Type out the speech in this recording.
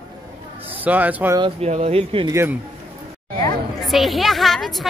Så jeg tror jeg også, vi har været hele køen igennem. Se, her har vi tre.